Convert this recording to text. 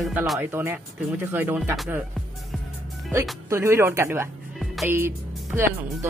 ตลอดไอตัวเนี้ย ถึงมันจะเคยโดนกัดก็ เอ้ย ตัวนี้ไม่โดนกัดดีกว่าไอเพื่อนของตัว